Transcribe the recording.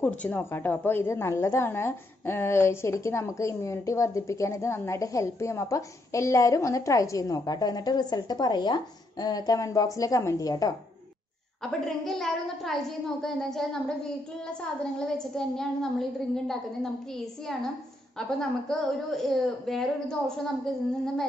കുടിച്ച് നോക്കാം കേട്ടോ. അപ്പോൾ ഇത് നല്ലതാണ്, ശരിക്കും നമുക്ക് ഇമ്മ്യൂണിറ്റി വർദ്ധിപ്പിക്കാൻ ഇത് നന്നായിട്ട് ഹെൽപ്പ് ചെയ്യും. അപ്പോൾ എല്ലാവരും ഒന്ന് ട്രൈ ചെയ്ത് നോക്കാം കേട്ടോ. എന്നിട്ട് റിസൾട്ട് പറയുക, കമൻറ്റ് ബോക്സിൽ കമൻറ്റ് ചെയ്യാം കേട്ടോ. അപ്പോൾ ഡ്രിങ്ക് എല്ലാവരും ഒന്ന് ട്രൈ ചെയ്ത് നോക്കുക. എന്താ വെച്ചാൽ നമ്മുടെ വീട്ടിലുള്ള സാധനങ്ങൾ വെച്ചിട്ട് തന്നെയാണ് നമ്മൾ ഈ ഡ്രിങ്ക് ഉണ്ടാക്കുന്നത്. നമുക്ക് ഈസിയാണ്. അപ്പോൾ നമുക്ക് ഒരു വേറൊരു ദോഷവും നമുക്ക് ഇതിൽ നിന്നും.